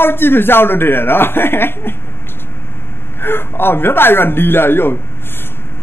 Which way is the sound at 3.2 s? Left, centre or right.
Left.